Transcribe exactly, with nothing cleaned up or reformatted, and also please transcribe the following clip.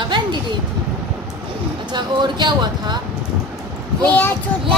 पहन के गई थी। अच्छा, और क्या हुआ था? वो मेरा छोटा।